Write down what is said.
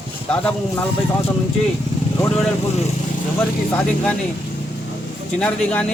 దాదాపు 40 సంవత్సరాల నుంచి రోడ్డు వెడల్పు ఎవరికి సాధ్యం కానీ చిన్నారెడ్డి కానీ.